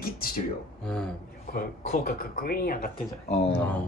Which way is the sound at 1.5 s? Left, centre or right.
Left.